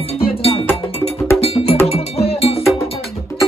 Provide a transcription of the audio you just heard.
Kontinye travay. Yo pa konn voye wòch sou mwen.